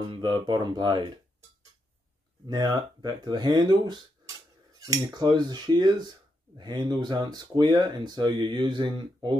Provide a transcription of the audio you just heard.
The bottom blade. Now back to the handles. When you close the shears, the handles aren't square, and so you're using all